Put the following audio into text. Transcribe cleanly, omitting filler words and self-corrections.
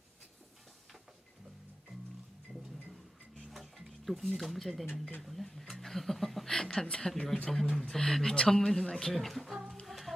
녹음이 너무 잘 됐는데 이거는. 감사합니다. 이건 전문 음악. 전문 음악이에요.